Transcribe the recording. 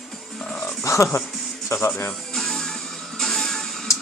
Shouts out to him.